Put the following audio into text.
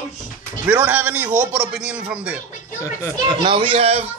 We don't have any hope or opinion from there. Now we have